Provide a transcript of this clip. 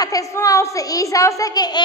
સાથે શું આવશે? ઇઝ આવશે કે?